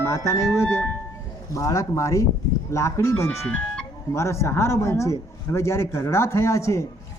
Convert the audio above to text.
માતાને એવું હોય કે બાળક મારી લાકડી બનશે, મારો સહારો બનશે. હવે જ્યારે ઘરડા થયા છે.